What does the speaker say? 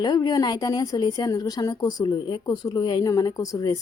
Hello video নাইতা নিয়ে চলেছে আপনাদের সামনে কচু লই, এক কচু লই আইনো মানে কচুর।